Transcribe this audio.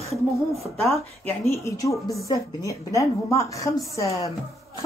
خدموهم في الدار، يعني يجوا بزاف بنان. هما خمس.